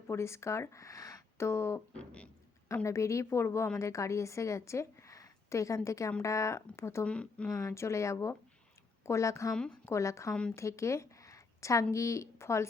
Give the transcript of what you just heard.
পরিষ্কার। তো আমরা বেরিয়ে পড়বো, আমাদের গাড়ি এসে গেছে। তো এখান থেকে আমরা প্রথম চলে যাব কোলাখাম, কোলাখাম থেকে ছাঙ্গি ফলস।